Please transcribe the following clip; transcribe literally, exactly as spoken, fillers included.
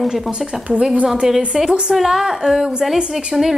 Donc j'ai pensé que ça pouvait vous intéresser. Pour cela, euh, vous allez sélectionner